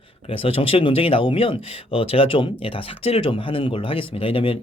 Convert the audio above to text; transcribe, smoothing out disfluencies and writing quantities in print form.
그래서 정치적 논쟁이 나오면 제가 좀 다 삭제를 좀 하는 걸로 하겠습니다. 왜냐하면